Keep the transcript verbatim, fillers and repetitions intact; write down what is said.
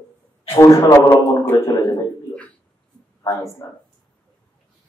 কৌশল অবলম্বন করে চলে যাবে, এগুলো নাই ইসলাম।